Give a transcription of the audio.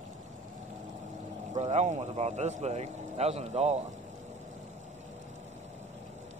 Bro, that one was about this big. That was an adult.